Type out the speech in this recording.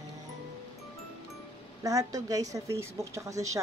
Lahat to guys sa Facebook tsaka sa Shopee.